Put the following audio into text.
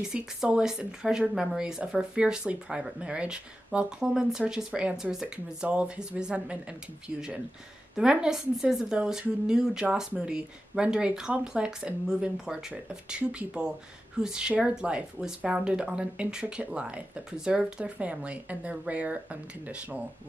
She seeks solace in treasured memories of her fiercely private marriage, while Coleman searches for answers that can resolve his resentment and confusion. The reminiscences of those who knew Joss Moody render a complex and moving portrait of two people whose shared life was founded on an intricate lie that preserved their family and their rare unconditional